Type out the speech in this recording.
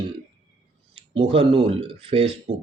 முகநூல் ஃபேஸ்புக்.